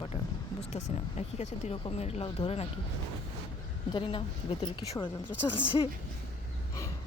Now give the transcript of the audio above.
বুঝতেছি না, একই গাছে দুই রকমের লাউ ধরে নাকি, জানি না ভেতরে কি ষড়যন্ত্র চলছে।